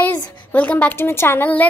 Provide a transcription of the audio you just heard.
Guys, welcome back to my channel.